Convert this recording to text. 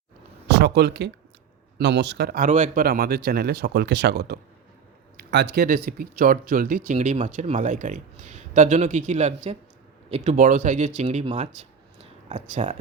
সকলকে নমস্কার, আরও একবার আমাদের চ্যানেলে সকলকে স্বাগত। আজকের রেসিপি চটজলদি চিংড়ি মাছের মালাইকারি। তার জন্য কী কী লাগছে? একটু বড় সাইজের চিংড়ি মাছ, আচ্ছা।